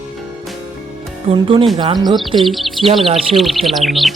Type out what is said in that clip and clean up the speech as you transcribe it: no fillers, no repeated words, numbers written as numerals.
টুনটুনি গান ধরতেই শিয়াল গাছে উঠতে লাগলো।